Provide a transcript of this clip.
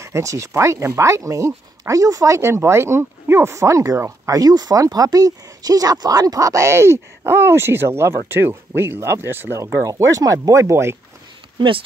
And she's fighting and biting me. Are you fighting and biting? You're a fun girl. Are you fun puppy? She's a fun puppy. Oh, she's a lover too. We love this little girl. Where's my boy boy? Mr.